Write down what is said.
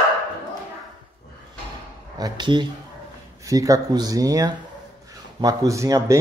Aqui fica a cozinha, uma cozinha bem